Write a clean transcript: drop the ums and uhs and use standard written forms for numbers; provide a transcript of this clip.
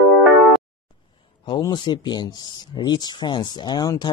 Homo sapiens reached France around.